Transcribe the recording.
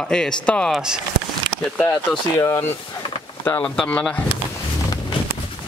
Ees taas. Ja tää tosiaan, täällä on tämmönen.